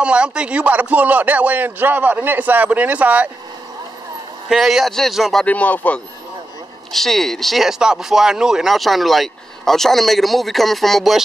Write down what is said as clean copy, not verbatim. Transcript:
I'm thinking you about to pull up that way and drive out the next side, but then it's all right. Hell yeah, I just jumped out this motherfucker. Shit, she had stopped before I knew it, and I was trying to make it a movie coming from my boy.